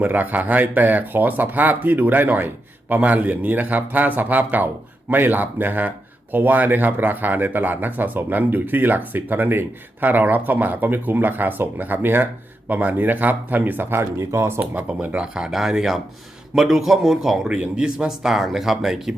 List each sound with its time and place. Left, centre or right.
0.0 s speech: right
14.0 s speech: right
15.2 s speech: centre
17.5 s speech: centre